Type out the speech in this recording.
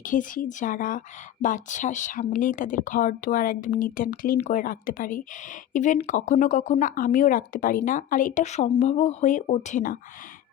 দেখেছি যারা বাচ্চা সামলেই তাদের ঘর দুয়ার একদম neat and clean করে রাখতে পারে। ইভেন কখনো কখনো আমিও রাখতে পারি না, আর এটা সম্ভবও হয়ে ওঠে না।